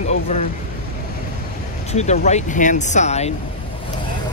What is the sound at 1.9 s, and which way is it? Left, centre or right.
Speech, left.